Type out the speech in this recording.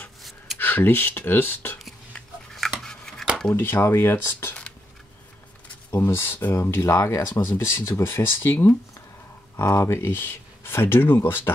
schlicht ist. Und ich habe jetzt, um es die Lage erstmal so ein bisschen zu befestigen, habe ich Verdünnung aufs Dach.